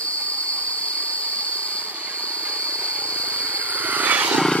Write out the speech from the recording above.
(no speech)